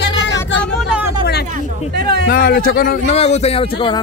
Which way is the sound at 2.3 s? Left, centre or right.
Left.